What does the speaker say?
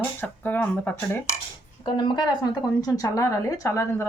చక్కగా ఉంది పచ్చడి. ఇంకా నిమ్మకాయ రసం అయితే కొంచెం చల్లారాలి. చల్లారిన తర్వాత.